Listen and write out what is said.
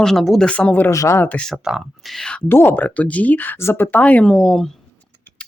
Можна буде самовиражатися там. Добре, тоді запитаємо.